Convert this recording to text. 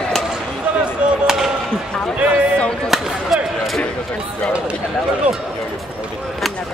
Alex is so consistent and steady. I'm never.